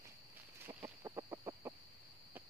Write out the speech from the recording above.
(no speech)